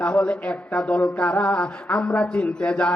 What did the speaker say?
তাহলে একটা দল কারা আমরা চিনতে যাই।